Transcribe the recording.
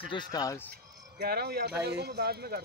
तो स्टार्स कह रहा हूँ या तो तेरे को मैं बाद में कर।